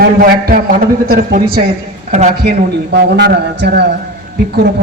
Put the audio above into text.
বলবো, একটা মানবিকতার পরিচয় রাখেন উনি বা ওনারা যারা বৃক্ষরোপণ।